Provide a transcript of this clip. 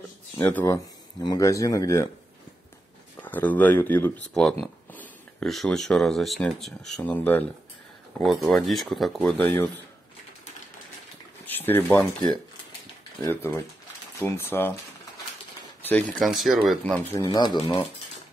Этого магазина, где раздают еду бесплатно. Решил еще раз заснять, что нам дали. Вот, водичку такую дают. 4 банки этого тунца. Всякие консервы, это нам все не надо, но.